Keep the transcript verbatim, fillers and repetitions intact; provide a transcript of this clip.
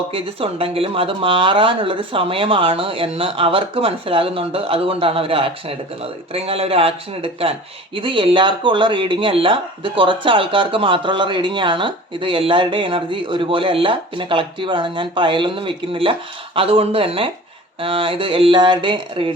Blockages ഉണ്ടെങ്കിലും അത് മാറാനുള്ളൊരു സമയമാണ് എന്ന് അവർക്ക് മനസ്സിലാകുന്നുണ്ട്. അതുകൊണ്ടാണ് അവർ ആക്ഷൻ എടുക്കുന്നത്. ഇത്രയും കാലം അവർ ആക്ഷൻ എടുക്കാൻ, ഇത് എല്ലാവർക്കും ഉള്ള റീഡിംഗ് അല്ല, ഇത് കുറച്ച് ആൾക്കാർക്ക് മാത്രമുള്ള റീഡിംഗ് ആണ്. ഇത് എല്ലാവരുടെയും എനർജി ഒരുപോലെ അല്ല, പിന്നെ കളക്റ്റീവാണ്. ഞാൻ പയലൊന്നും വെക്കുന്നില്ല. അതുകൊണ്ട് തന്നെ ഇത് എല്ലാവരുടെയും റീഡിംഗ്.